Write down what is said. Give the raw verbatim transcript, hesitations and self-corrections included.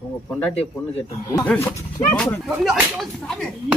உங்க பொண்டாட்டிய பொண்ணு கேட்டு.